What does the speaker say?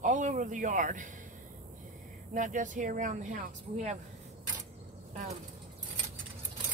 All over the yard, not just here around the house. We have